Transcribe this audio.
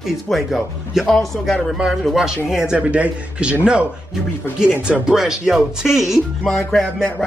It's fuego. You also got a reminder to wash your hands every day because you know you be forgetting to brush your teeth. Minecraft mat right.